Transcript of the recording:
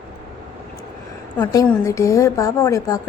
ஒரு டைம் வந்துட்டு பாபாவுடைய பார்க்க.